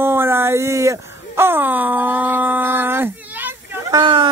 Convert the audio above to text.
Ahí. Ay.